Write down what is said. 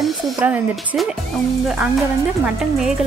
சூப்பராக வெந்துடுச்சு. அங்கே வந்து மட்டன் வேகலை.